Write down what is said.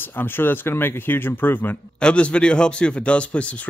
I'm sure that's going to make a huge improvement. I hope this video helps you. If it does, please subscribe.